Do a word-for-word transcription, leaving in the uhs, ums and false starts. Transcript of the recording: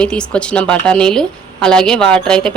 తీసుకొచ్చిన బఠానీలు అలాగే వాటర్ అయితే.